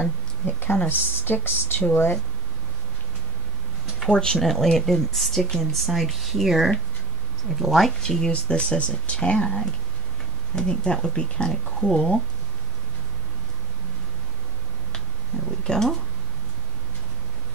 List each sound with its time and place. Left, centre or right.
0.0 s a woman's voice: left
4.1 s speech: centre
15.6 s speech: centre